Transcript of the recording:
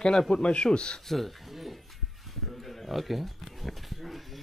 Can I put my shoes? 是。 Okay.